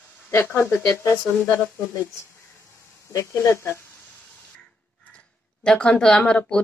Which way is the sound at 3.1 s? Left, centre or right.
Left.